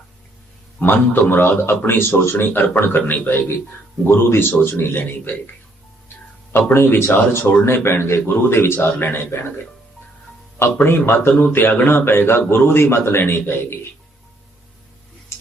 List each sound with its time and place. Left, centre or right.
0.8 s a man's voice: left
6.5 s a man's voice: left
10.8 s a man's voice: left